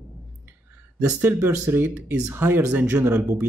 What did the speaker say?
The stillbirth rate is higher than general population.